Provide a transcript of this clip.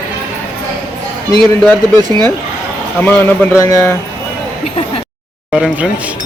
நீங்கள் ரெண்டு வார்த்தை பேசுங்க. அம்மா என்ன பண்ணுறாங்க பாருங்க ஃப்ரெண்ட்ஸ்.